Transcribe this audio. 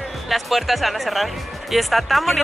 Las puertas se van a cerrar. Y está tan bonito.